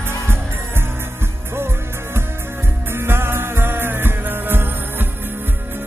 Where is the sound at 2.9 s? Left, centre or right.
Right.